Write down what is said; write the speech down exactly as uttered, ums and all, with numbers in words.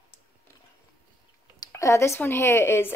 Uh, this one here is